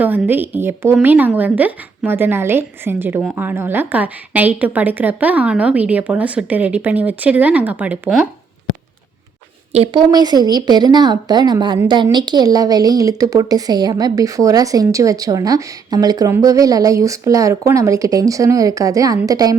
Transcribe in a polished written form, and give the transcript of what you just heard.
So வந்து எப்போவுமே நாங்கள் வந்து மொதல் நாளே செஞ்சிடுவோம். ஆணோலாம் நைட்டு படுக்கிறப்ப ஆணம் இடியப்பம்லாம் சுட்டு ரெடி பண்ணி வச்சுட்டு தான் நாங்கள் படுப்போம். எப்போவுமே சரி, பெருநா அப்போ நம்ம அந்த அன்னைக்கு எல்லா வேலையும் இழுத்து போட்டு செய்யாமல் பிஃபோராக செஞ்சு வச்சோன்னா நம்மளுக்கு ரொம்பவே நல்லா யூஸ்ஃபுல்லாக இருக்கும். நம்மளுக்கு டென்ஷனும் இருக்காது. அந்த டைம்.